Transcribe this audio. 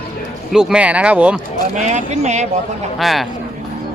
ลูกแม่นะครับผม แม่เป็นแม่บอกคนกัน อ่า